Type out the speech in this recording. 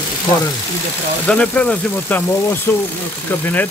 Koren. Ide prostor. Da ne prelazimo tamo, ovo su kabineti.